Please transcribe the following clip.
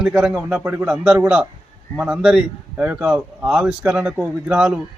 ఇబ్బందికరంగా ఉన్నప్పటికీ కూడా అందరూ కూడా మనందరి యొక్క ఆవిష్కరణకు విగ్రహాలు.